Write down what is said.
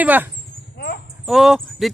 Ba? Oh, dito.